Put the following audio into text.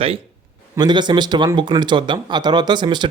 ముందుగా semester 1 book నుండి చూద్దాం. ఆ తర్వాత సెమిస్టర్